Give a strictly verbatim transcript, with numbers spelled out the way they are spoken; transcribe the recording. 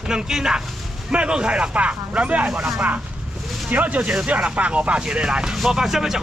两斤啦，莫讲开六百，有人欲爱无六百？少少一个对六百五百一个来，五百啥物食？